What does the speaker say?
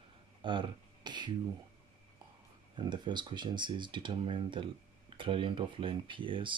RQ. And the first question says determine the gradient of line PS.